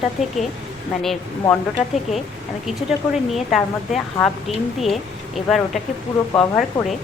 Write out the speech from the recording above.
থেকে মানে মণ্ডটা থেকে আমি কিছুটা করে নিয়ে তার মধ্যে হাফ ডিম দিয়ে এবার ওটাকে পুরো কভার করে।